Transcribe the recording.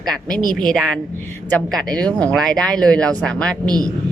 กัดไม่มีเพดานจำกัดในเรื่องของรายได้เลย เราสามารถมี